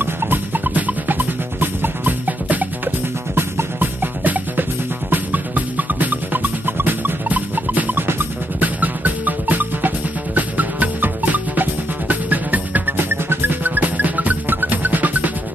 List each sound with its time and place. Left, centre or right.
0.0 s drum: right
3.3 s music: right
5.1 s drum: right
8.1 s music: right